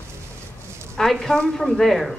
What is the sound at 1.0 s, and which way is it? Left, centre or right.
Speech, centre.